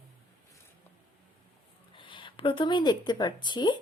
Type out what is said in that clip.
প্রথমেই দেখতে পাচ্ছি।